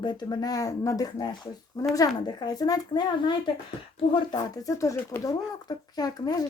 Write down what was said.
Мене надихне щось. Мене вже надихає. Це навіть книга, знаєте, погортати. Це теж подарунок, така книжечка.